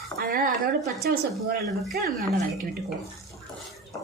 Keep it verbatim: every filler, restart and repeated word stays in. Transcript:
அதனால் அதோட பச்சை வாசம் போகிற அளவுக்கு நம்ம நல்லா வதக்கி விட்டுக்குவோம்.